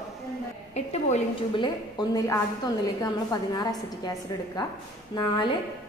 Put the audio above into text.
8 boiling ട്യൂബിൽ ആദ്യത്തെ ഒന്നിലേക്ക് നമ്മൾ 16 അസറ്റിക് ആസിഡ് എടുക്കുക. 4